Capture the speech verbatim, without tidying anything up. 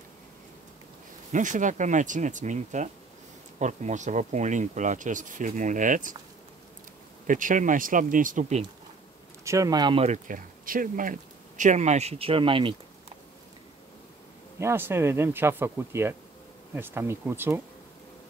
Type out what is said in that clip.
Nu știu dacă mai țineți minte, oricum o să vă pun linkul la acest filmuleț, pe cel mai slab din stupini. Cel mai amărât era, cel mai, cel mai și cel mai mic. Ia să vedem ce a făcut el, ăsta micuțul.